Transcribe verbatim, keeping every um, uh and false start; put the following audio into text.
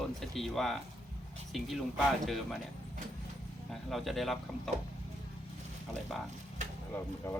ต้นสักทีว่า สิ่งที่ลุงป้าเจอมาเนี่ย นะเราจะได้รับคำตอบ อะไรบ้าง เราเหมือนกับว่า